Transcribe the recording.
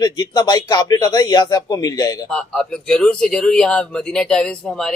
जितना बाइक का अपडेट आता है यहाँ से आपको मिल जाएगा। हाँ, आप लोग जरूर से जरूर यहाँ मदीना ट्रेवल्स में हमारे।